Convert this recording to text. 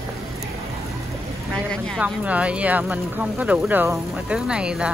Mình xong rồi, giờ mình không có đủ đồ. Mà cái này là.